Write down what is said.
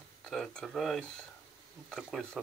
Так, Rice. Такой.